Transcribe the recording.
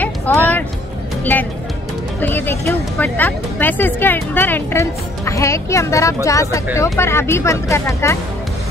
और लेंथ। तो ये देखिए ऊपर तक। वैसे इसके अंदर एंट्रेंस है कि अंदर आप जा सकते हो, पर अभी बंद कर रखा है।